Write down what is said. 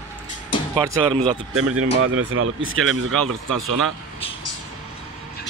Parçalarımızı atıp demircinin malzemesini alıp iskelemizi kaldırdıktan sonra.